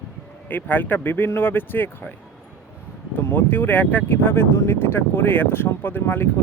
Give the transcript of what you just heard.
এই ফাইলটা বিভিন্নভাবে চেক হয়। তো মতিউর একা কিভাবে দুর্নীতিটা করে এত সম্পদের মালিক?